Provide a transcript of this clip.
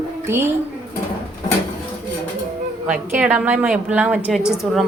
தீ வைக்க இடம்லாம் இம்மா எப்படிலாம் வச்சு வச்சு சுடுறோம்.